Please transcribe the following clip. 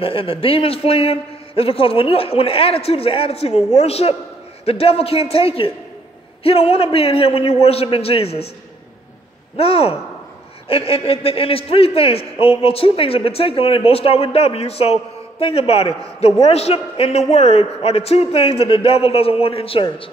And the demons fleeing is because when the attitude is an attitude of worship, the devil can't take it. He don't want to be in here when you're worshiping Jesus. No. And it's three things, well, two things in particular, they both start with W, so think about it. The worship and the word are the two things that the devil doesn't want in church.